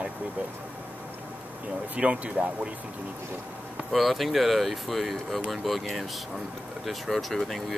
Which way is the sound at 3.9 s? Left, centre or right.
Centre.